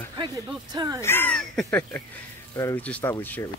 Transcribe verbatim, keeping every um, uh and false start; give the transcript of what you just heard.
Pregnant both times. But we just thought we'd share it with